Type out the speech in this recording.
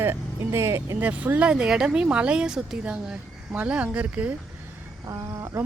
இந்த இந்த ஃபுல்லாக இந்த இடமே மலையை சுற்றி தாங்க. மலை அங்கே இருக்குது. ரொம்ப.